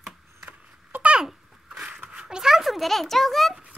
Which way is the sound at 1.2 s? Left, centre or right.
Centre.